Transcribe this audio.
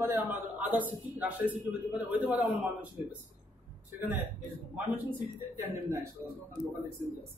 পারে আমার other city, Rajshahi city হতে পারে, হইতে পারে আমার ময়মনসিংহ সিটি। সেখানে ময়মনসিংহ সিটিতে ট্যান্ডেম নেয় সাধারণত, ওখানে লোকাল এক্সচেঞ্জ আছে।